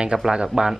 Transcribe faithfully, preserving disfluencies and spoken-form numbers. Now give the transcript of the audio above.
Hẹn gặp lại các bạn.